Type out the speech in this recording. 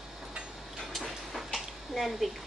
And then big.